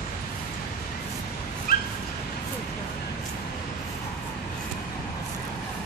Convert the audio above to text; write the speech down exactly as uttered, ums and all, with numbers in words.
(no speech)